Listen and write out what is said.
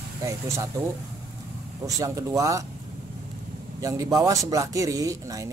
Oke, itu satu. Terus yang kedua, yang di bawah sebelah kiri, nah ini.